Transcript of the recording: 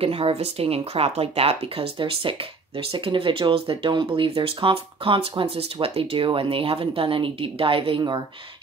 harvesting and crap like that because they're sick. They're sick individuals that don't believe there's consequences to what they do, and they haven't done any deep diving or